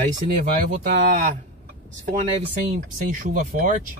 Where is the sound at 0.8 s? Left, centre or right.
Right.